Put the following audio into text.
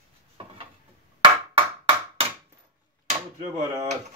Ovo treba raditi.